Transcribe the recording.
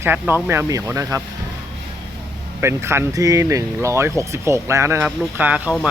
Cat น้องแมวเหมียวนะครับ เป็นคันที่ 166 แล้วนะครับ ลูกค้าเข้ามา